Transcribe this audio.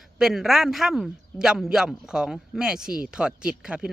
เป็นร้านถ้ำย่อมย่อมๆของแม่ชีถอดจิตค่ะพี่